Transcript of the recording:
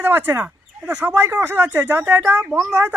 যেতে পারছে না, এটা সবাইকে অসুবিধা হচ্ছে, যাতে এটা বন্ধ হয়।